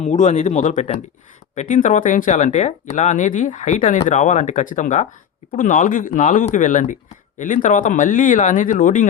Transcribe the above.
3 అనేది మొదలు పెట్టండి. పెట్టిన తర్వాత ఏం చేయాలంటే ఇలా అనేది హైట్ అనేది రావాలంటే ఖచ్చితంగా ఇప్పుడు 4కి వెళ్ళండి. వెళ్ళిన తర్వాత మళ్ళీ ఇలా అనేది లోడింగ్.